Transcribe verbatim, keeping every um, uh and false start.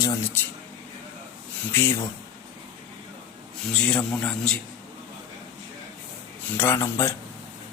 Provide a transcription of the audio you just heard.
வந்துச்சு. B board zero மூணு அஞ்சு. Draw number.